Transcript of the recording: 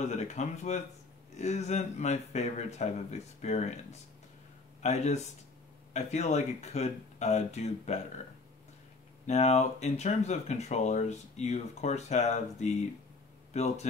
That it comes with isn't my favorite type of experience. I feel like it could do better. Now, in terms of controllers, you of course have the built-in